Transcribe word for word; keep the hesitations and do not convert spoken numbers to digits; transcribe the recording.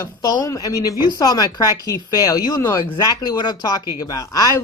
The foam, I mean, if you saw my crack key fail, you'll know exactly what I'm talking about. I